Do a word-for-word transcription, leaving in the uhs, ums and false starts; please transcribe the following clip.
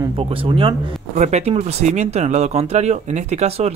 Un poco esa unión. Repetimos el procedimiento en el lado contrario. En este caso.